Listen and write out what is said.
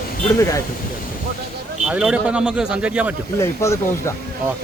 ഇവിടുന്ന് കയറ്റും. അതിലൂടെ ഇപ്പം നമുക്ക് സഞ്ചരിക്കാൻ പറ്റും? ഇല്ല, ഇപ്പോൾ അത് ക്ലോസ്ഡാണ്.